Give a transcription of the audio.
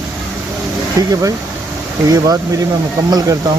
ठीक है भाई, तो ये बात मेरी मैं मुकम्मल करता हूँ।